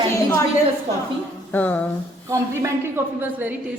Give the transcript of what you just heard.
Plus coffee. Complimentary coffee was very tasty.